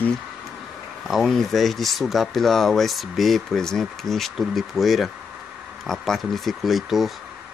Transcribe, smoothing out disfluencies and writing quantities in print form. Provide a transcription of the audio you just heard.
Ao invés de sugar pela USB, por exemplo, que enche tudo de poeira, a parte onde fica o leitor.